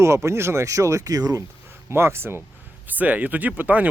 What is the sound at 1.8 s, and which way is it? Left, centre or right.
Speech, right.